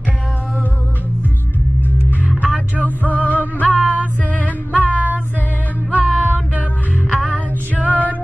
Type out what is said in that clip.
Else. I drove for miles and miles and wound up at your